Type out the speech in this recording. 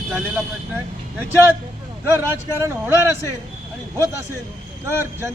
झालेला प्रश्न आहे. याच्यात जर राजकारण होणार असेल आणि होत असेल तर.